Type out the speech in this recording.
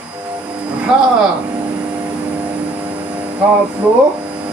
Aha! Hallo.